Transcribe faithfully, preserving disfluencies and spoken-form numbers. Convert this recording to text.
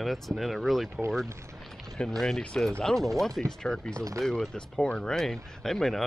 Minutes, and then it really poured. And Randy says, I don't know what these turkeys will do with this pouring rain. They may not.